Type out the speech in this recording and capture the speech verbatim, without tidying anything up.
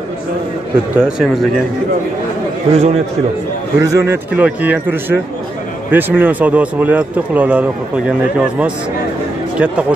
Bu yerda semizligi bir yuz o'n yetti kilo. bir yuz o'n yetti kilo kelgan turishi besh million savdosi bo'lyapti. Quloqlari qirqilgan, lekin ozmas. Katta.